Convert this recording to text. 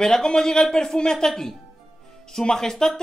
Verá cómo llega el perfume hasta aquí. Su Majestad.